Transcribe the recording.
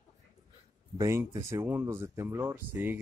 20 segundos de temblor, sigue.